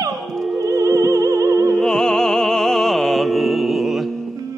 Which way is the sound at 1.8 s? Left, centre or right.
Centre.